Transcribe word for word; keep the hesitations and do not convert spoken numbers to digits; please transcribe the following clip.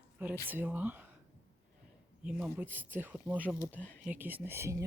Перецвіла. І, мабуть, з цих от може бути якісь насіння.